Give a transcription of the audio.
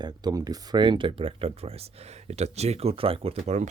একদম ডিফারেন্ট টাইপের একটা ড্রেস, এটা যে কেউ ট্রাই করতে পারেন।